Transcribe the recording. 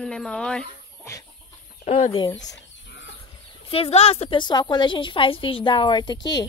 Na mesma hora. Oh, Deus. Vocês gostam, pessoal, quando a gente faz vídeo da horta aqui?